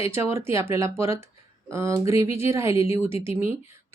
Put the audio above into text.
याच्यावरती आपल्याला परत ग्रेव्ही जी राहिलेली होती ती मी.